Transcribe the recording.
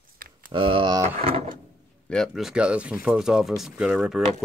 Yep, just got this from post office. Gotta rip it real quick.